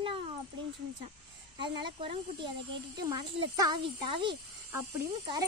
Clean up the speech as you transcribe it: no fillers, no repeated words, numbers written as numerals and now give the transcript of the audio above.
அப்படின்னு சொன்னிச்சான். அதனால குரங்குட்டி அதை கேட்டுட்டு மரத்துல தாவி தாவி அப்படின்னு கரை.